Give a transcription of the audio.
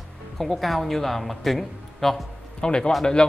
Không có cao như là mặt kính. Rồi, không để các bạn đợi lâu.